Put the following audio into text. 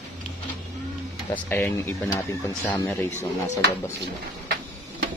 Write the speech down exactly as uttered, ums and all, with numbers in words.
Tapos ayan yung iba natin pang summer race, so nasa labas sila.